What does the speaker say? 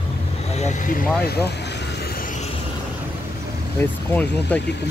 Aí aqui mais, ó. Esse conjunto aqui.